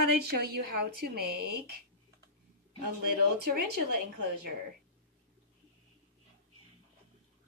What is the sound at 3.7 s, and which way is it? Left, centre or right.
Speech, right.